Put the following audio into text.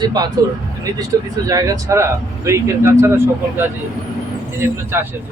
পাথর, নির্দিষ্ট কিছু জায়গা ছাড়া, ব্রিকের কাজ ছাড়া সকল কাজই এগুলো চাষের।